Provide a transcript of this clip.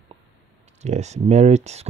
Yes, merit.